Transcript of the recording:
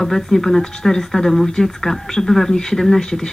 Obecnie ponad 400 domów dziecka. Przebywa w nich 17 tysięcy.